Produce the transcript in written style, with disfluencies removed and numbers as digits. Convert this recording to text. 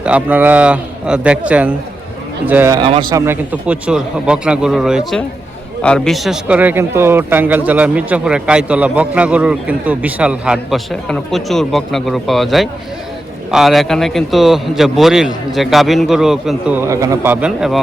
আপনারা দেখছেন যে আমার সামনে কিন্তু প্রচুর বকনা গরু রয়েছে। আর বিশেষ করে কিন্তু টাঙ্গাইল জেলার মির্জাপুরে কাইতলা বকনা গরুর কিন্তু বিশাল হাট বসে, এখানে প্রচুর বকনা গরু পাওয়া যায়। আর এখানে কিন্তু যে বরিল, যে গাভিন গরু কিন্তু এখানে পাবেন এবং।